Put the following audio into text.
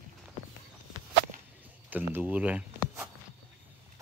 تندور ہے۔